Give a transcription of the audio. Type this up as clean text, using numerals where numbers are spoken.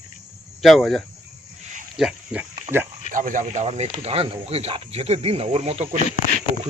যা বাবা, যা যা যা যা। যাবে যাবে, দাঁড়ান একটু, দাঁড়ান না, ওকে যেতে দিন না ওর মতো করে। ও।